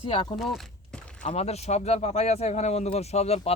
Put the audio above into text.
এখনো আমাদের সব জাল পাতাই আছে এখানে বন্ধুগণ, সব জাল।